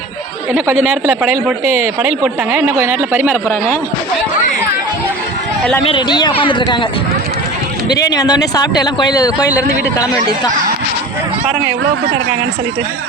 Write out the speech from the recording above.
இன்னும் கொஞ்சம் நேரத்தில் படையல் போட்டாங்க. இன்னும் கொஞ்சம் நேரத்தில் பரிமாற போகிறாங்க. எல்லாமே ரெடியாக உட்காந்துட்டு இருக்காங்க. பிரியாணி வந்தோடனே சாப்பிட்டு எல்லாம் கோயிலேருந்து வீட்டுக்கு கிளம்ப வேண்டியது தான். பாருங்கள் எவ்வளோ கூட்டம் இருக்காங்கன்னு சொல்லிட்டு.